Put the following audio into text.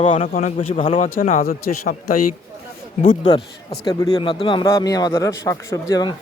অনেক অনেক বেশি ভালো আছেন। আজ হচ্ছে সাপ্তাহিক বুধবার। আজকের ভিডিওর মাধ্যমে আমরা মিয়াবাজারের শাকসবজি এবং